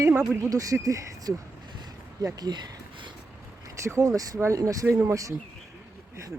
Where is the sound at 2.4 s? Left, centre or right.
Right.